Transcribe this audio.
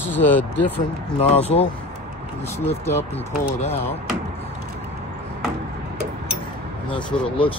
This is a different nozzle. You just lift up and pull it out. And that's what it looks